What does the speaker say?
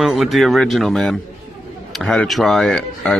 Went with the original, man. I had to try it. I